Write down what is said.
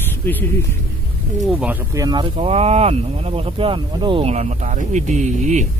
Wih. Bang Sopian narik kawan. Mana Bang Sopian? Waduh, ngelawan matahari. Widih.